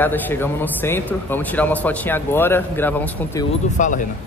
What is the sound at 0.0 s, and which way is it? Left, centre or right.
A man's voice, centre.